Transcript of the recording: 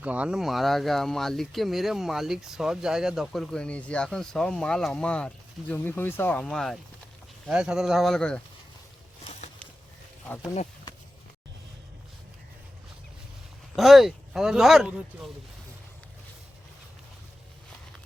গান মারা গা, মালিককে মেরে মালিক সব জায়গা দখল করে নিয়েছি, এখন সব মাল আমার, জমি ফমি সব আমার। হ্যাঁ, সাঁতার ধর ভালো করে। এখন এই সাঁতার ধর। ধরছি বাবু, ধরছি।